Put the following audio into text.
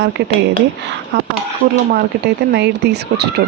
Market అయ్యేది. ఆ పక్క ఊర్లో మార్కెట్ అయితే నైట్ తీసుకొచ్చేటోడు.